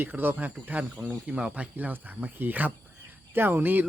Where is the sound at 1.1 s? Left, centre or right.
Centre.